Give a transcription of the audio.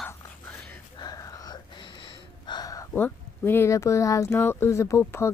What? Winnie the Pooh has no usable.